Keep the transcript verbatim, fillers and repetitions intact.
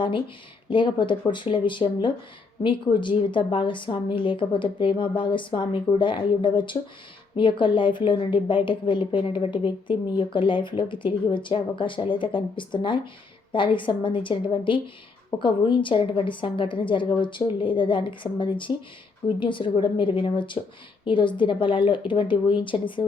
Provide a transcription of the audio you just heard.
కానీ లేకపోతే పురుషుల విషయంలో మీకు జీవిత భాగస్వామి లేకపోతే ప్రేమ భాగస్వామి కూడా అయి ఉండవచ్చు. మీ యొక్క లైఫ్లో నుండి బయటకు వెళ్ళిపోయినటువంటి వ్యక్తి మీ యొక్క లైఫ్లోకి తిరిగి వచ్చే అవకాశాలు అయితే కనిపిస్తున్నాయి. దానికి సంబంధించినటువంటి ఒక ఊహించినటువంటి సంఘటన జరగవచ్చు, లేదా దానికి సంబంధించి గుడ్ న్యూస్ను కూడా మీరు వినవచ్చు. ఈరోజు దినఫలాల్లో ఇటువంటి ఊహించని.